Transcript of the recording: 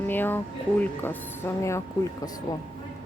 Міакулькас, заміакулькас, во.